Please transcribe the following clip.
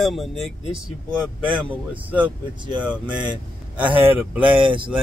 Bama, Nick. This your boy Bama. What's up with y'all, man? I had a blast.